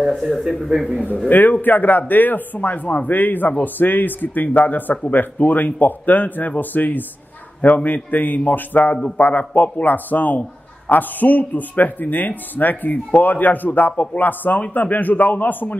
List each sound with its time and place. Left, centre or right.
0.4 s a man's voice: centre
1.3 s speech: left
8.9 s speech: left
9.2 s speech: left